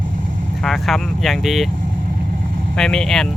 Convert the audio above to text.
ขาค้ำอย่างดี ไม่มีแอน